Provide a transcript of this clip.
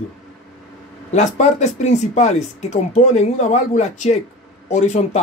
Las partes principales que componen una válvula check horizontal.